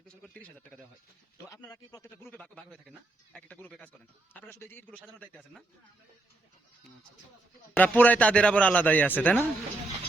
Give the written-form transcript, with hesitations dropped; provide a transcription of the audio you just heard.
করে 30,000 টাকা দেওয়া হয়। তো আপনারা কি প্রত্যেকটা গ্রুপে ভাগ ভাগ হয়ে থাকেন না? এক একটা গ্রুপে কাজ করেন? আপনারা শুধু এই যে ইটগুলো সাজানোর দায়িত্বে আছেন না? আচ্ছা। তারা পুরাই তাদের আবার আলাদাই আছে, তাই না?